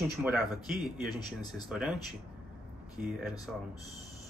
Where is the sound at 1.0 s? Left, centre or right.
Centre.